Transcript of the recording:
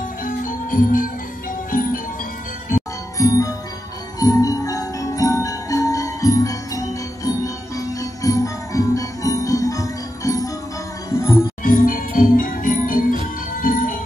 (no speech)